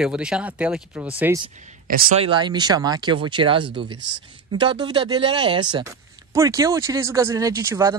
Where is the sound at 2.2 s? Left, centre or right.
Centre.